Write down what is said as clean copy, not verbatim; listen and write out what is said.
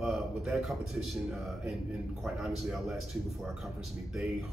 With that competition, and quite honestly, our last two before our conference meet, they